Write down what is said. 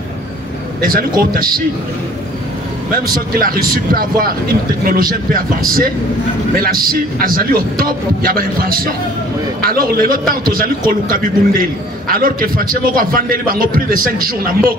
Ezali kouta Chine. Même soki la Russie peut avoir une technologie un peu avancée, mais la Chine azali au top ya bainvention. Alors lelo ntango tozali koluka bibundeli, alors que Fatshi moko avandeli bango plus de 5 jours na mboka.